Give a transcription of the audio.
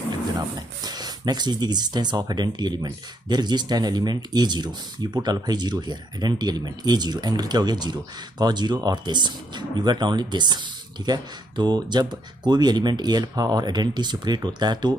लिख देना आपने। Next is the existence of identity element. There exist an element A0, you put alpha 0 here, identity element A0, angle क्या हो गया 0, cos 0 और this, you get only this, ठीक है। तो जब कोई भी element A alpha और आइडेंटिटी सेपरेट होता है तो।